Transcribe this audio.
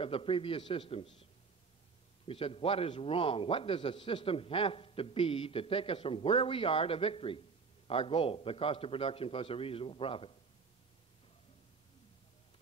Of the previous systems. We said, what is wrong? What does a system have to be to take us from where we are to victory? Our goal, the cost of production plus a reasonable profit.